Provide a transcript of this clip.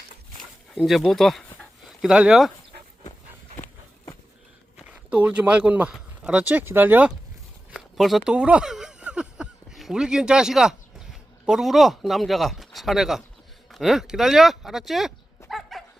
이제 못 와. 기다려. 또 울지 말고 마. 알았지? 기다려. 벌써 또 울어? 울긴 자식아. 뭘 울어? 남자가, 사내가. 응? 기다려. 알았지?